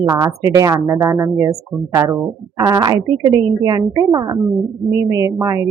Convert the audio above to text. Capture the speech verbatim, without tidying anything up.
Last day అన్నదానం చేసుకుంటారు. అయితే ఇక్కడ ఏంటి అంటే మేము మా.